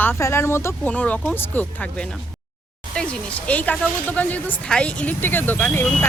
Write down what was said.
পা ফেলার মতো কোনো রকম স্কোপ থাকবে না। একটা জিনিস, এই কাকাবুর দোকান যেহেতু স্থায়ী ইলেকট্রিকের দোকান এবং তার